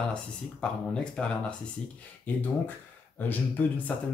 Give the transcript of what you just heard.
Narcissique, par mon ex-pervers narcissique, et donc je ne peux d'une certaine